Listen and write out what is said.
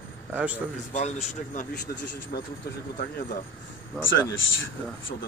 A już to Jest walny śnieg na Wiśle 10 metrów, to się go tak nie da No przenieść przodem.